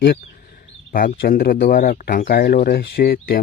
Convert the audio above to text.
એક ભાગ ચંદ્ર દ્વારા ઢંકાયેલો રહેશે. તેમ.